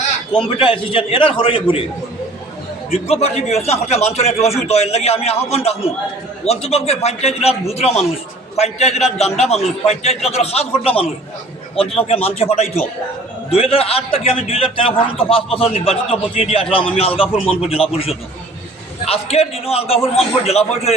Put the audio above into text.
Computer assistant, error খরচে ঘুরে। যোগ্য প্রার্থী বিবেচনা করতে মানুষের একটু অসুবিধা হয়। এর লাগি আমি আহ্বান রাখবো, অন্ততপক্ষে পঞ্চায়েত রাজ বুঝরা মানুষ, পঞ্চায়েত রাজ জানরা মানুষ, পঞ্চায়েত রাজের কাজ করতা মানুষ অন্ততপক্ষে মানুষে পাঠাইতো। 2008 থেকে আমি 2013 পর্যন্ত 5 বছর নির্বাচিত প্রতিনিধি আসলাম আমি আলগাপুর মনপুর জেলা পরিষদ। আজকের দিনও আলগাপুর মনপুর জেলা পরিষদ।